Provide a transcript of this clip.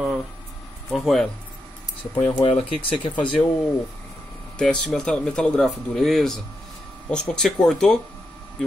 Uma arruela. Você põe a arruela aqui que você quer fazer o teste metalográfico, dureza. Vamos supor que você cortou e